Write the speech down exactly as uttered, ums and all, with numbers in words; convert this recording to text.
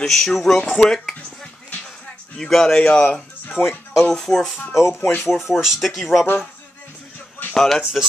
The shoe real quick. You got a uh, point oh four, oh point four four sticky rubber. Uh, that's the